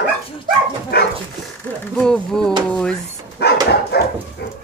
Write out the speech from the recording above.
بوبوز.